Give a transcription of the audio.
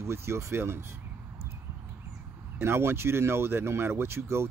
With your feelings. And I want you to know that no matter what you go